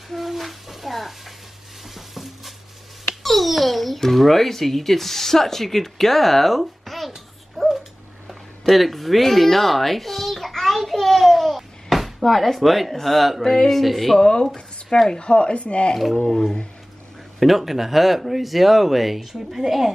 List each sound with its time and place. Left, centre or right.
0.1 s speech: centre
2.0 s stir: centre
3.3 s babbling: centre
4.0 s speech: centre
7.5 s dog: centre
8.3 s a sound: centre
12.2 s speech: centre
14.4 s a sound: centre
15.3 s speech: left
17.4 s speech: centre